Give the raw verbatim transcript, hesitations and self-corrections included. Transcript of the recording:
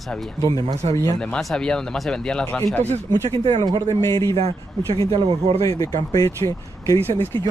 Había. Donde más había. Donde más había, donde más se vendían las Ram Charger. Entonces, mucha gente a lo mejor de Mérida, mucha gente a lo mejor de, de Campeche, que dicen, es que yo